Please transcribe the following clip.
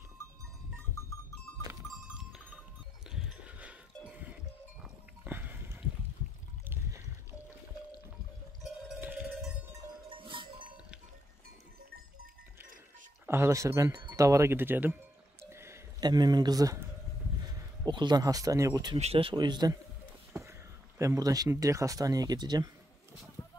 Arkadaşlar ben davara gideceğim. Emmimin kızı okuldan hastaneye götürmüşler. O yüzden ben buradan şimdi direkt hastaneye gideceğim.